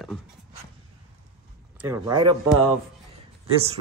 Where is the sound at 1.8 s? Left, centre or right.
Centre.